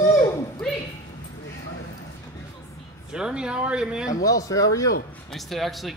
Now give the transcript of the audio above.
Jeremy, how are you, man? I'm well, sir. How are you? Nice to actually